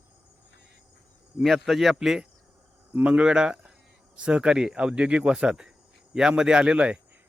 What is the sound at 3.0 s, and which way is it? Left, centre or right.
Speech, centre.